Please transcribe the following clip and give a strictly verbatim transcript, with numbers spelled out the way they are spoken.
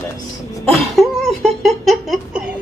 This.